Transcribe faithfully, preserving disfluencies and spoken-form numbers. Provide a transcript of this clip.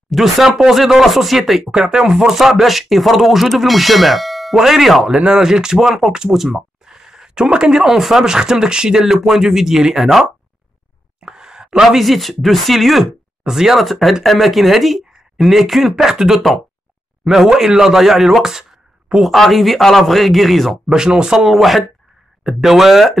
De s'imposer dans la société، وكنعطيهم فرصة باش يفرضوا وجودهم في المجتمع وغيرها، لأن أنا جاي نكتبوها نبقاو نكتبو تما. ثم كندير enfin باش نختم داك الشيء ديال le point de vue ديالي أنا. La visite de ces lieux، زيارة هاد الأماكن هادي، n'est qu'une perte de temps، ما هو الا ضياع للوقت، pour arriver à la vraie guérison، باش نوصل لواحد الدواء.